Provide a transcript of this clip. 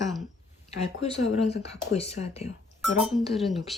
알코올 swab을 항상 갖고 있어야 돼요. 여러분들은 역시.